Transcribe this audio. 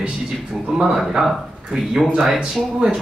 메시지 등뿐만 아니라 그 이용자의 친구의